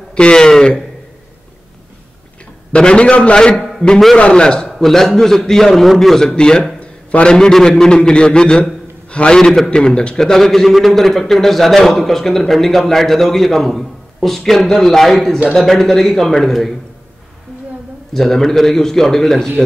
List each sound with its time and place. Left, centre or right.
0.1 s a man's voice: centre
2.7 s a man's voice: left
3.5 s a sound: centre
4.3 s a man's voice: centre
6.8 s a sound: left
7.3 s a man's voice: centre
18.1 s a man's voice: centre